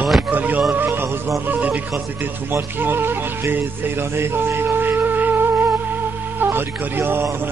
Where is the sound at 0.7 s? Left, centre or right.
Right.